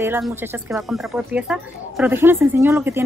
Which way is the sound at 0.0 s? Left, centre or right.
Centre.